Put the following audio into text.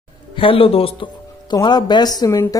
Hello दोस्तों, तुम्हारा best cement है।